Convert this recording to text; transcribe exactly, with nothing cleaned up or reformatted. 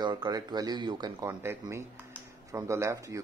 Your correct value, you can contact me. From the left you